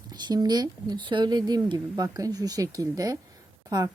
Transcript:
Şimdi söylediğim gibi bakın şu şekilde farklı.